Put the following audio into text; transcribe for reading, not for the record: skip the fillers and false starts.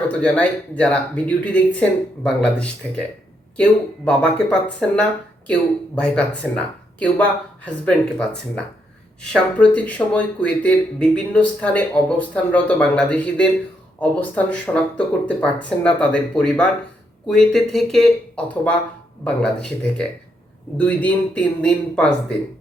স্বাগত জানাই যারা ভিডিওটি দেখছেন বাংলাদেশ থেকে। কেউ বাবাকে পাচ্ছেন না, কেউ ভাই পাচ্ছেন না, কেউ বা হাজব্যান্ডকে পাচ্ছেন না। সাম্প্রতিক সময় কুয়েতের বিভিন্ন স্থানে অবস্থানরত বাংলাদেশিদের অবস্থান শনাক্ত করতে পারছেন না তাদের পরিবার, কুয়েতে থেকে অথবা বাংলাদেশে থেকে। 2 দিন, 3 দিন, 5 দিন।